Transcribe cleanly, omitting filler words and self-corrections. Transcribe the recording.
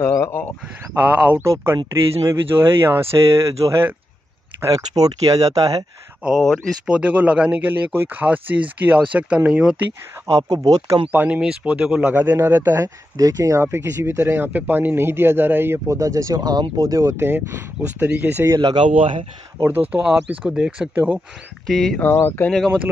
Out of countries में भी जो है यहाँ से जो है एक्सपोर्ट किया जाता है। और इस पौधे को लगाने के लिए कोई ख़ास चीज़ की आवश्यकता नहीं होती, आपको बहुत कम पानी में इस पौधे को लगा देना रहता है। देखिए यहाँ पे किसी भी तरह यहाँ पे पानी नहीं दिया जा रहा है। ये पौधा जैसे आम पौधे होते हैं उस तरीके से ये लगा हुआ है। और दोस्तों आप इसको देख सकते हो कि कहने का मतलब।